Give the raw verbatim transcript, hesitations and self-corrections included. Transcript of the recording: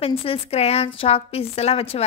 Pencils, crayons, chalk pieces எல்லாம் வச்சு.